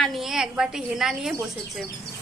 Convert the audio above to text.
নিয়ে এক বাটি হেনা নিয়ে বসেছে।